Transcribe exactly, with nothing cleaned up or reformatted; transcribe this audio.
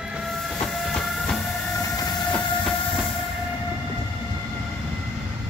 (no speech)